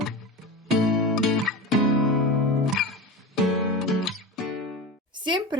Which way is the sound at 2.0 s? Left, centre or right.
Centre.